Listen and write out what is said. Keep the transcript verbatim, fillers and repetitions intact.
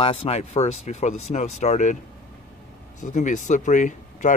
Last night first before the snow started. So it's gonna be a slippery drive.